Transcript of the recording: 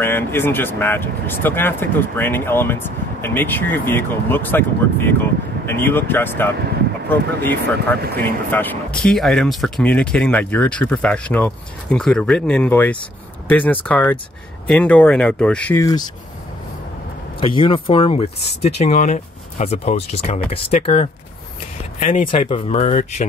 Brand isn't just magic. You're still gonna have to take those branding elements and make sure your vehicle looks like a work vehicle and you look dressed up appropriately for a carpet cleaning professional. Key items for communicating that you're a true professional include a written invoice, business cards, indoor and outdoor shoes, a uniform with stitching on it, as opposed to just kind of like a sticker, any type of merch.